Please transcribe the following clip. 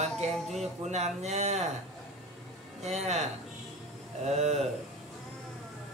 Ăn kem chú cho Cún ăn nha. Nha. Ừ.